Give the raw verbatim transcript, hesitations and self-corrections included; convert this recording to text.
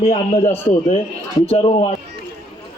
अन्न जास्त होते, विचारून वाढ.